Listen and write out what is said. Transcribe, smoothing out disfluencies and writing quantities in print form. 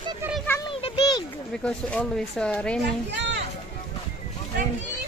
The tree coming the big. Because always rainy. Rain.